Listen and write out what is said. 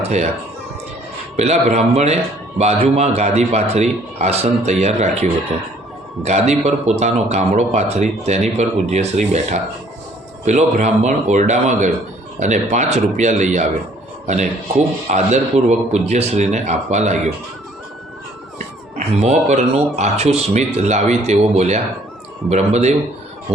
થયા. પેલા બ્રાહ્મણે બાજુમાં ગાદી પાથરી આસન તૈયાર રાખ્યું હતું. ગાદી પર પોતાનો કામળો પાથરી તેની પર પૂજ્યશ્રી બેઠા. પેલો બ્રાહ્મણ ઓરડામાં ગયો અને 5 રૂપિયા લઈ આવ્યો અને ખૂબ આદરપૂર્વક પૂજ્યશ્રીને આપવા લાગ્યો. મોં પરનું આછું સ્મિત લાવી તેઓ બોલ્યા, બ્રહ્મદેવ.